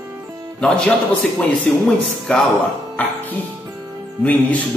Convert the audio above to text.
Não adianta você conhecer uma escala aqui no início do